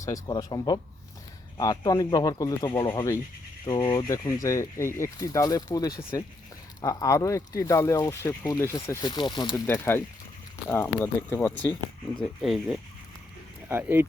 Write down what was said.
Size করা সম্ভব। আর tonic ব্যবহার করলে তো বড় হবেই। তো দেখুন যে এই একটি ডালে ফুল এসেছে, আরও একটি ডালে অবশ্যই ফুল এসেছে, সেটাও আপনাদের দেখাই। আমরা দেখতে পাচ্ছি যে এই যে এই।